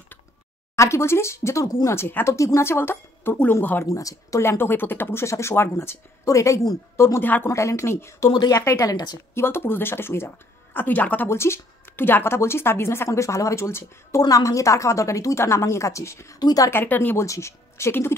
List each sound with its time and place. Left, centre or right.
0.7 s speech: left
1.9 s speech: left
2.3 s speech: left
3.8 s speech: left
4.4 s speech: left
5.2 s speech: left
6.2 s speech: left
7.2 s speech: left
7.4 s speech: left
9.3 s speech: left
11.2 s a woman's voice: left
16.7 s speech: left
17.2 s speech: left